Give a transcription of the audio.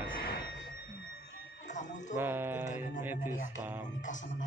Kamu tuh Bye, Matthews Farm. Nikah sama.